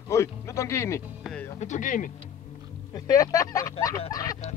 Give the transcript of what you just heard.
Oi, nyt on kiinni. Ei oo. Nyt on kiinni.